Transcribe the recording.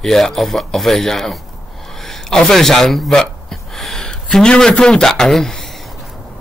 Yeah, I'll finish that. I'll finish Alan, but can you record that, Alan?